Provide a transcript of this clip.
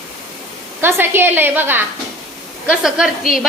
कसं केलंय बघा, कसं करती.